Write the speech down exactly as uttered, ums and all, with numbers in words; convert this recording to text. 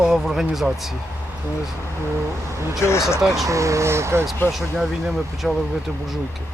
В організації. Получилося так, що як з першого дня війни ми почали робити буржуйки.